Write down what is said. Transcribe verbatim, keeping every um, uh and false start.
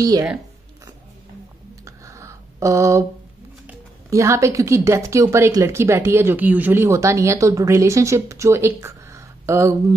है। यहाँ पे क्योंकि डेथ के ऊपर एक लड़की बैठी है जो कि यूजुअली होता नहीं है, तो रिलेशनशिप जो एक।